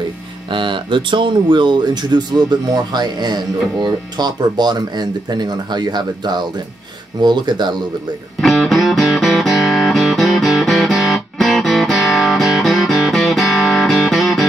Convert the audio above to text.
The tone will introduce a little bit more high end or top or bottom end depending on how you have it dialed in. And we'll look at that a little bit later.